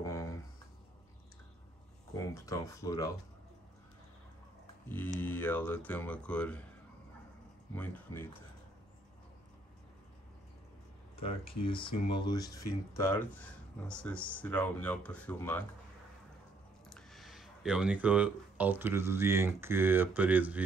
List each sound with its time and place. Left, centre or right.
0.0 s a sound: centre
2.1 s speech: centre
4.8 s speech: centre
7.7 s speech: centre
11.1 s speech: left; by 15.6 s centre
16.9 s speech: centre